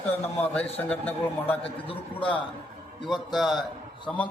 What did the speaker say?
ನಮ್ಮ ರೈತ ಸಂಘಟನೆಗಳು ಮಾಡಾಕತ್ತಿದ್ರು ಕೂಡ ಇವತ್ತು. ಸಂಬಂಧ.